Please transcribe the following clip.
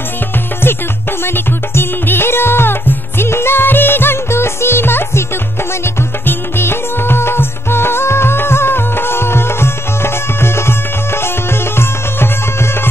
సిటుక్కుమని కుట్టిందిరో చిన్నారి గండు సీమ సిటుక్కుమని కుట్టిందిరో.